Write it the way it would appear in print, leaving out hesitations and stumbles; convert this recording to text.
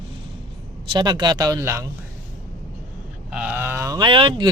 Sa nagkataon lang. Ngayon,